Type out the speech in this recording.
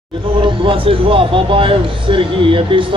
Під номером 22 Бабаєв Сергій, який